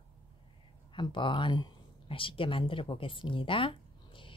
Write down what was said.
한번 맛있게 만들어 보겠습니다.